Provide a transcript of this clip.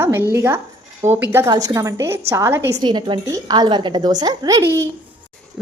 మెల్లిగా ఓపిగ్గా కాల్చుకున్నామంటే చాలా టేస్టీ అయినటువంటి ఆల్వార్గడ్డ దోశ రెడీ.